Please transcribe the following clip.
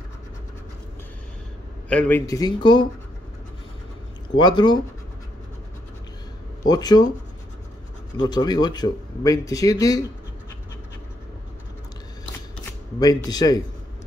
El 25, 4, 8, nuestro amigo 8, 27, 26.